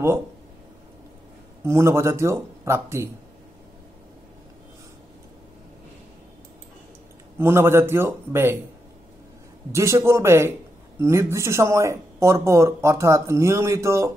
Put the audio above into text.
মুনাফা জাতীয় প্রাপ্তি। মুনাফা জাতীয় ব্যয়, যে সকল ব্যয় নির্দিষ্ট সময় পরপর অর্থাৎ নিয়মিত।